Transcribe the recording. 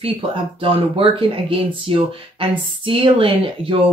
People have done working against you and stealing your